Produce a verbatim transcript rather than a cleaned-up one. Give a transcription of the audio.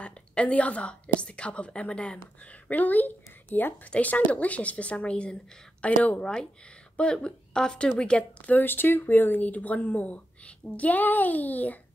And the other is the cup of M and M. Really? Yep, they sound delicious for some reason. I know, right? But after we get those two, we only need one more. Yay!